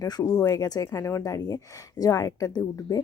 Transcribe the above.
শুরু হয়ে গেছে এখানে ওর দাঁড়িয়ে যে আরেকটাতে উঠবে।